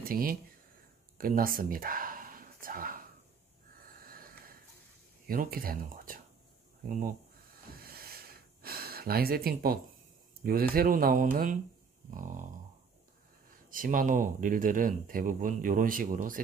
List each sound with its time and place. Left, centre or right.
0.0 s speech: right
1.1 s a sound: right
4.0 s a sound: right
5.2 s speech: right
7.8 s gasp: right
10.4 s speech: right
13.5 s speech: right